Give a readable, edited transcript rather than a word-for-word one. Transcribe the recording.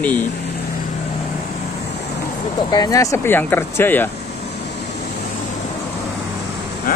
Ini kok kayaknya sepi yang kerja ya?